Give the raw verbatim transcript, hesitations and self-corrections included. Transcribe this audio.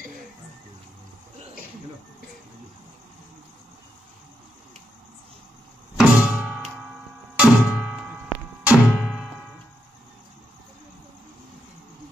(no speech)